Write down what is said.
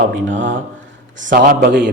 அப்படின்னா சார்பக.